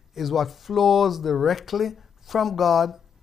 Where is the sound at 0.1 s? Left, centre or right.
Centre.